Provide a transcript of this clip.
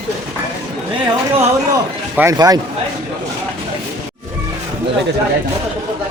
Hey, how are you? How are you? Fine, fine.